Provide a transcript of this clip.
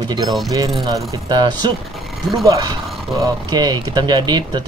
Jadi Robin, lalu kita sup berubah. Oke, kita menjadi.